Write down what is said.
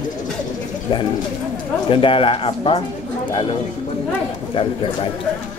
Dan kendala apa, lalu kita harus perbaiki.